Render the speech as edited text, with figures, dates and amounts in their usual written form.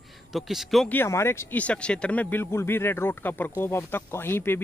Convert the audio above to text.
तो क्योंकि हमारे इस क्षेत्र में बिल्कुल भी रेड रोट का प्रकोप अब तक कहीं पे भी।